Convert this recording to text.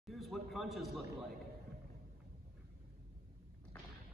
Here's what crunches look like.